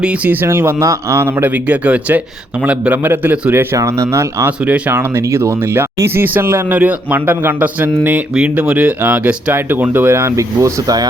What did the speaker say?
ഈ സീസണിൽ വന്ന നമ്മുടെ വിഗ്ഗൊക്കെ വെച്ച് നമ്മളെ ഭ്രമരത്തിലെ സുരേഷ് ആണെന്ന്, എന്നാൽ ആ സുരേഷ് ആണെന്ന് എനിക്ക് തോന്നുന്നില്ല. ഈ സീസണിൽ തന്നെ ഒരു മണ്ടൻ കണ്ടസ്റ്റന്റിനെ വീണ്ടും ഒരു ഗസ്റ്റായിട്ട് കൊണ്ടുവരാൻ ബിഗ് ബോസ്.